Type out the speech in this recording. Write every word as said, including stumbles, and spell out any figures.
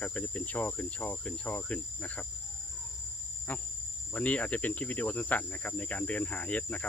ครับก็จะเป็นช่อขึ้นช่อขึ้นช่อขึ้นนะครับ เอ้า วันนี้อาจจะเป็นคลิปวิดีโอสั้นๆนะครับในการเดินหาเห็ดนะครับ